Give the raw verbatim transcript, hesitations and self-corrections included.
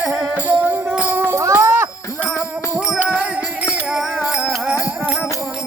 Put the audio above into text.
বন্ধু, না পুরাইয়া।